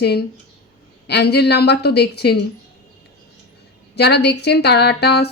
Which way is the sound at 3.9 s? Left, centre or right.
Left.